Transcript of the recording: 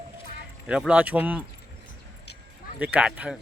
เดี๋ยวเรารอชม บรรยากาศทาง